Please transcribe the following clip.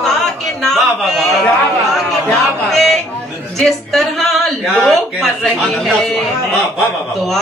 के नाम पे जिस तरह लोग मर रहे हैं, दुआ।